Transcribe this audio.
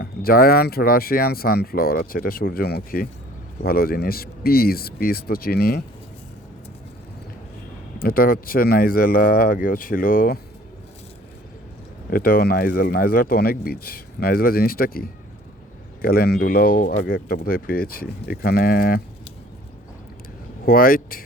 Giant Russian sunflower, আচ্ছা এটা সূর্যমুখী, ভালো জিনিস। পিস, পিস তো চিনি। এটা হচ্ছে নাইজেলা, আগেও ছিল। এটাও নাইজেল, নাইজেলার তো অনেক বীজ। নাইজেলা জিনিসটা কি? ক্যালেন্ডুলাও আগে একটা বোধহয় পেয়েছি। এখানে হোয়াইট।